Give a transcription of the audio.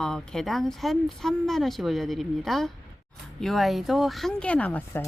개당 3만원씩 올려드립니다. 이 아이도 한 개 남았어요.